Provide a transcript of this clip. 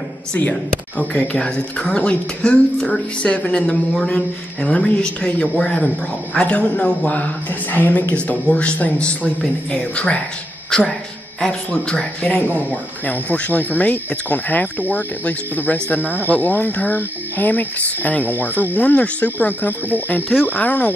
See ya. Okay guys, it's currently 2:37 in the morning, and let me just tell you, we're having problems. I don't know why this hammock is the worst thing to sleep in ever. Trash, trash, absolute trash. It ain't gonna work. Now, unfortunately for me, it's gonna have to work, at least for the rest of the night. But long term, hammocks, that ain't gonna work. For one, they're super uncomfortable, and two, I don't know